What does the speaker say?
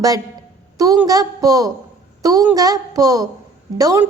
Bed. தூங்க போ, தூங்க போ. Don't.